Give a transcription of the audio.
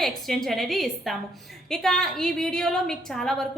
Exchange అనేది ఇస్తాము. ఇక ఈ వీడియోలో మీకు చాలా వరకు